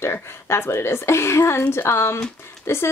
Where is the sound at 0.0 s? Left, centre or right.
Left.